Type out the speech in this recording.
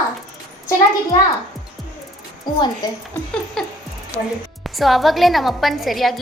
ಚೆನ್ನಾಗಿದ್ಯಾ? ಹ್ಞೂ ಅಂತೆ. ಸೊ ಆವಾಗಲೇ ನಮ್ಮಪ್ಪನ ಸರಿಯಾಗಿ.